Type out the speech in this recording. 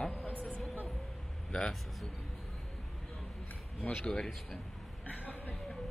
Там со звуком? Да, со звуком. Можешь говорить что-нибудь.